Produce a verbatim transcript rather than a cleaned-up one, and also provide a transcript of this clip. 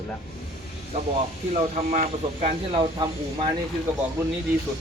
แล้ว กระบอกที่เราทำมาประสบการณ์ที่เราทำอู่มานี่คือกระบอกรุ่นนี้ดีสุด